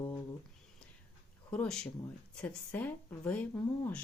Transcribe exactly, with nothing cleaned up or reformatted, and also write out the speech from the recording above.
Хороші мої, це все ви можете.